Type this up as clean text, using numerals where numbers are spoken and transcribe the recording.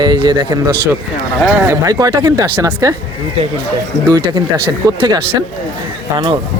এই যে দেখেন দর্শক, ভাই কয়টা কিনতে আসছেন আজকে? দুইটা কিনতে আসছেন। কোত্থেকে আসছেন? তানোর।